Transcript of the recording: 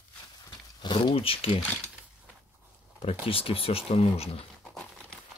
Ручки. Практически все, что нужно.